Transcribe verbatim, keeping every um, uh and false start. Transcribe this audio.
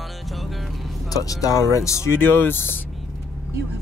Touchdown Rent Studios.